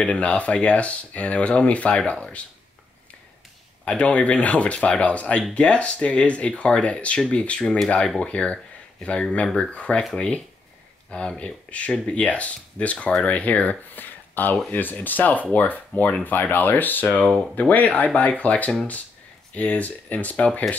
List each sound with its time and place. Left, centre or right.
0.0 s speech: left
3.8 s speech: left